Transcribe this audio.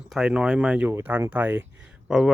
ไทยน้อยมาอยู่ทางไทยเพราะว่า